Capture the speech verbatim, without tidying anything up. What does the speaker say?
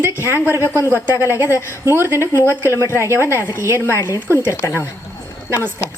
ಮುಂದಕ್ಕೆ ಹ್ಯಾಂಗೆ ಬರಬೇಕು ಅಂತ ಗೊತ್ತಾಗಲಾಗ್ಯದ. ಮೂರು ದಿನಕ್ಕೆ ಮೂವತ್ತು ಕಿಲೋಮೀಟ್ರ್ ಆಗ್ಯಾವ, ನಾ ಅದಕ್ಕೆ ಏನು ಮಾಡಲಿ ಅಂತ ಕುಂತಿರ್ತಾನವ. ನಮಸ್ಕಾರ.